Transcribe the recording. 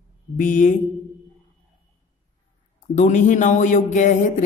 BA. दोन्हीही नावं योग्य आहेत.